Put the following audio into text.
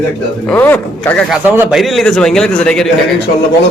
কাকা কাঁচা মাছা বাইরে লিতেছে, ভেঙে লিতেছে। ইনশাআল্লাহ। বলো।